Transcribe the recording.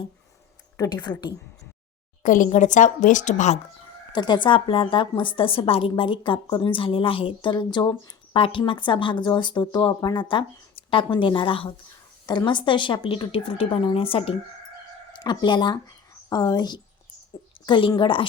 टुटी frutti. कलिंगडचा waste भाग, तर त्याचा आपला आता मस्त असं बारीक बारीक काप करून झालेला आहे. तर जो पाठीमागचा भाग जो असतो तो आपण आता टाकून देणार आहोत. तर मस्त अशी आपली टुटी फ्रुटी बनवण्यासाठी आपल्याला कलिंगड.